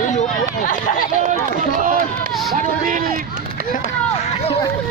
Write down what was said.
Bado mbili.